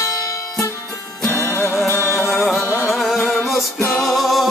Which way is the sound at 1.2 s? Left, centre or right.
Left.